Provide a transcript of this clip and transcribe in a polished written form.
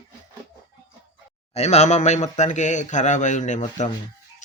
అవి మా అమ్మమ్మ మొత్తానికి ఖరాబ్ అయి ఉన్నాయి మొత్తం.